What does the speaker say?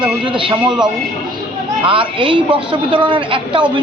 হুগলিতে শ্যামলবাবু। আর এই বস্ত্র বিতরণের একটা।